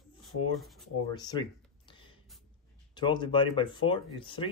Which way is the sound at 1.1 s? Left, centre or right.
Centre.